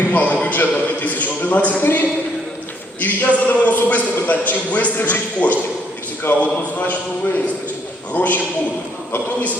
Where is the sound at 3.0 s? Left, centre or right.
Left.